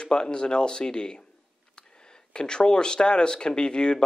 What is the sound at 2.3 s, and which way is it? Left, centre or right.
Speech, left.